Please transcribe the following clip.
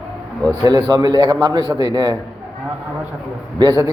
ও ছেলে সব মিলে এখন আপনার সাথেই না? আমার সাথে আছে। বিয়ে সাথে।